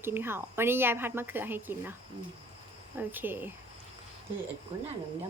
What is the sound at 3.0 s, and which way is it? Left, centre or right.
Speech, centre.